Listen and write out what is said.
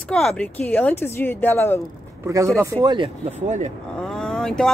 Descobre que antes de dela Por causa da crescer? folha, da folha. Ah, então.